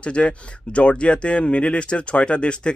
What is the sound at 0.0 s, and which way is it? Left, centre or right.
Speech, left.